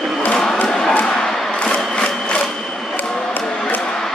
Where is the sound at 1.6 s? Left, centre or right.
Left.